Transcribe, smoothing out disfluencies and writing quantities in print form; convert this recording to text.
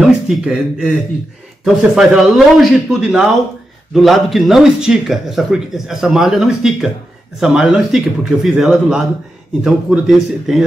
Não estica. Então você faz ela longitudinal do lado que não estica. Essa malha não estica. Essa malha não estica, porque eu fiz ela do lado. Então o couro tem.